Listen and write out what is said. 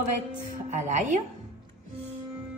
Crevettes à l'ail.